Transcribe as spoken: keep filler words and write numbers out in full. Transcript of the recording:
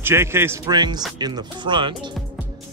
J K Springs in the front.